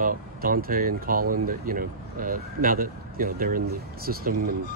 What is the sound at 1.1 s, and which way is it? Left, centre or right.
Speech, right.